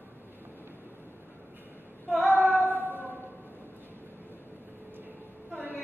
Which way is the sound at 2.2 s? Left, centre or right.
Left.